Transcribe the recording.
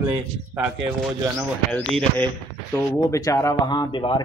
ले ताकि वो जो है ना वो हेल्दी रहे। तो वो बेचारा वहाँ दीवार।